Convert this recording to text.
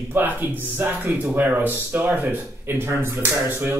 Back exactly to where I started in terms of the Ferris wheel.